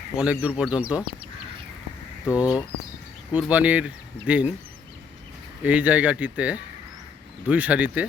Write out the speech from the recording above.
অনেক দূর পর্যন্ত। তো কুরবানির দিন এই জায়গাটিতে দুই সারিতে।